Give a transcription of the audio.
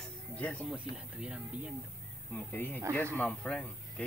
Yes. Como si la estuvieran viendo. Como que dije, yes, my friend.